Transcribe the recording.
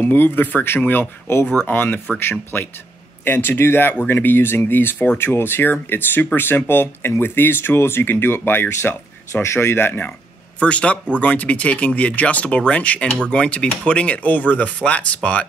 Move the friction wheel over on the friction plate. And to do that, we're going to be using these four tools here. It's super simple, and with these tools, you can do it by yourself. So I'll show you that now. First up, we're going to be taking the adjustable wrench and we're going to be putting it over the flat spot.